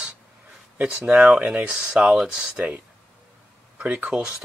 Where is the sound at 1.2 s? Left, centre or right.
Right.